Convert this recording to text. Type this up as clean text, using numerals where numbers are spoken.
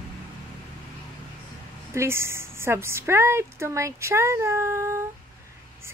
Please subscribe to my channel.